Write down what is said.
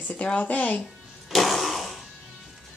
Sit there all day.